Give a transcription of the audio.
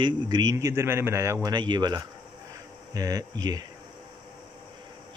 Green के अंदर मैंने बनाया हुआ है ना ये वाला, ये।